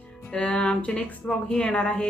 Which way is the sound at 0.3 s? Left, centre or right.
Centre.